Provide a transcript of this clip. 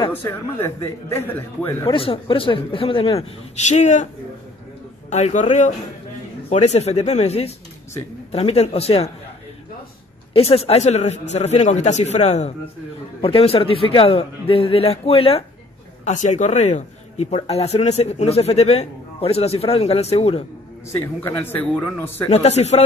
Todo se arma desde la escuela. Por eso, déjame terminar. Llega al correo por SFTP, ¿me decís? Sí. Transmiten, o sea, a eso se refieren con que está cifrado. Porque hay un certificado desde la escuela hacia el correo. Y al hacer un SFTP, por eso está cifrado, es un canal seguro. Sí, es un canal seguro, no sé. No está cifrado.